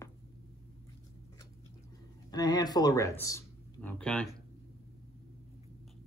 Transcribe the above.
And a handful of reds, okay?